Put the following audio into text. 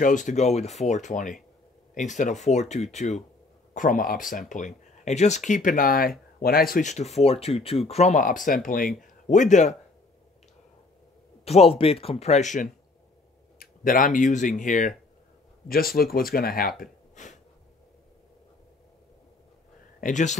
Chose to go with the 420 instead of 422 chroma upsampling. And just keep an eye when I switch to 422 chroma upsampling with the 12-bit compression that I'm using here, just look what's going to happen. And just